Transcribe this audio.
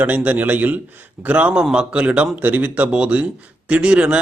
அடைந்த நிலையில் கிராம மக்களிடம் தெரிவித்தபோது திடீரென